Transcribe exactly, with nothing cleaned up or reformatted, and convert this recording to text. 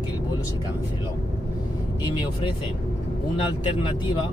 Que el vuelo se canceló y me ofrecen una alternativa.